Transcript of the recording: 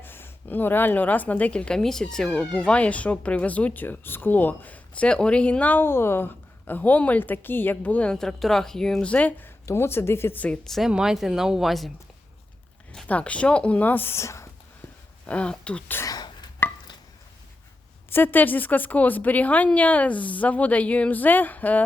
Ну, реально, раз на декілька місяців буває, що привезуть скло. Це оригінал Гомель, такий, як були на тракторах UMZ, тому це дефіцит. Це майте на увазі. Так, що у нас тут? Це теж зі складського зберігання з завода UMZ.